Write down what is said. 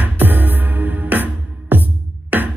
(no speech)